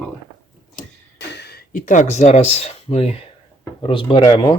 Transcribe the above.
І так, зараз ми розберемо.